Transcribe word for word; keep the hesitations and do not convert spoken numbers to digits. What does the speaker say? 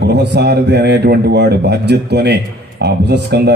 గృహసారథి అనేటువంటి వాడు బాధ్యతతోనే ఆ భుజస్కంధ.